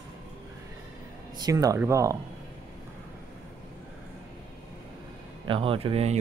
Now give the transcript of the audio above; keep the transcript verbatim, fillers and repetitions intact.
星岛日报，然后这边有。